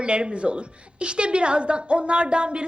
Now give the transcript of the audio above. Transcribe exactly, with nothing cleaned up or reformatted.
Olur. İşte birazdan onlardan biri.